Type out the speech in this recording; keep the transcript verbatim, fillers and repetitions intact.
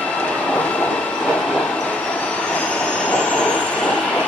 (no speech)